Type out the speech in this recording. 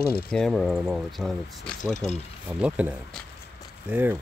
Holding the camera on him all the time, it's like I'm looking at him. There.